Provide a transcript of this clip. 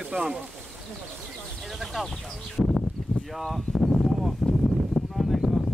Ja tuo punainen.